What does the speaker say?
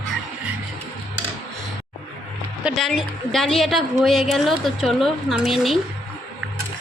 তো ডালিয়াটা হয়ে গেল, তো চলো নামিয়ে নিই।